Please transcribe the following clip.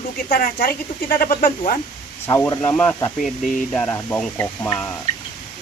Menduduki tanah carik itu tidak dapat bantuan? Saurna mah, tapi di daerah Bongkok mah.